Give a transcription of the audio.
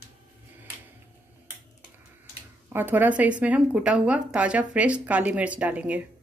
और थोड़ा सा इसमें हम कुटा हुआ ताज़ा फ्रेश काली मिर्च डालेंगे।